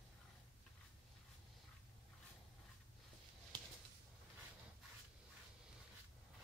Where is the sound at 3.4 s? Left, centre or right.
Right.